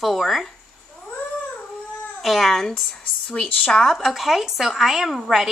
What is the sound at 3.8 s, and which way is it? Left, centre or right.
A woman's voice, centre.